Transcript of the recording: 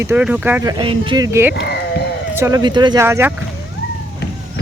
ভিতরে ঢোকার এন্ট্রির গেট, চলো ভিতরে যাওয়া যাক।